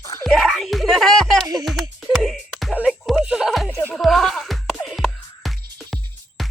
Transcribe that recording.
তাহলে কোথায়?